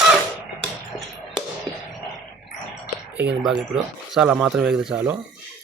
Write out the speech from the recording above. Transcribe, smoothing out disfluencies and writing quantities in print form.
వేగింది బాగా. ఇప్పుడు మసాలా మాత్రం వేగితే చాలు.